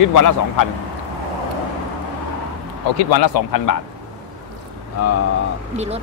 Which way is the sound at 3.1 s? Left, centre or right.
Left.